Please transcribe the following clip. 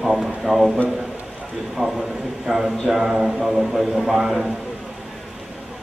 ធម្មកោវិទជាធម្មកថាកោចាដ៏ល្បីល្បាញ។